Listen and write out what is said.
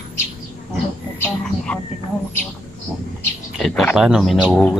Kahit pa paano may konti na hugot. Kahit pa paano may nahuhugot.